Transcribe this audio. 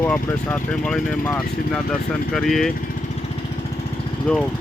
આપણે સાથે મળીને મા હરસિદ્ધના દર્શન કરીએ. જો.